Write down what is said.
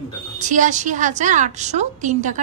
86,803 টাকা।